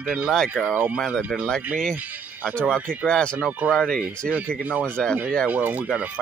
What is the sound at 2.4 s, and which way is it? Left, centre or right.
Speech, centre.